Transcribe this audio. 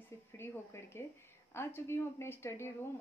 से फ्री होकर के आ चुकी हूँ अपने स्टडी रूम।